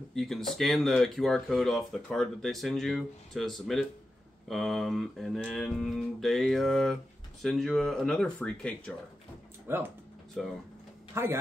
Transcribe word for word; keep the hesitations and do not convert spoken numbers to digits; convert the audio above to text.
You can scan the Q R code off the card that they send you to submit it. Um, and then they, uh, send you a, another free cake jar. Well, So, hi guys.